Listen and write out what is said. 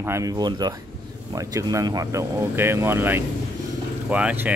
120V rồi. Mọi chức năng hoạt động ok, ngon lành. Khóa che.